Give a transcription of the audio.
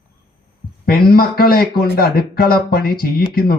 പെൺമക്കളെ കൊണ്ട് അടുക്കളപ്പണി ചെയ്യിക്കുന്നു.